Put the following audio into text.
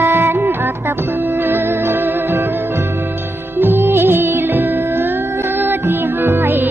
นอัตตปือ นี่หรือที่ให้